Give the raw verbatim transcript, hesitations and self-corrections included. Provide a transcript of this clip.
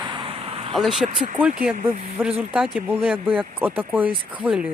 Але щоб ці кульки якби в результаті були якби як отакою хвилею.